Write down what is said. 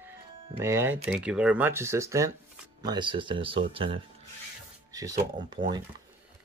May I? Thank you very much, assistant. My assistant is so attentive. She's so on point.